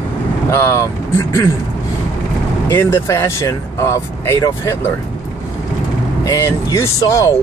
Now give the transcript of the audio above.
In the fashion of Adolf Hitler. And you saw